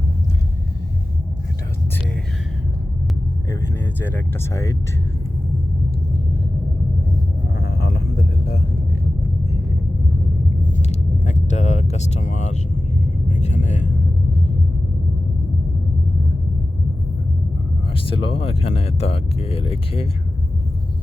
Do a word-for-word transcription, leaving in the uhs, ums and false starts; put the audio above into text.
এটা হচ্ছে এভিনিউজের একটা সাইট। আলহামদুলিল্লাহ, একটা কাস্টমার এখানে আসছিল, এখানে তাকে রেখে।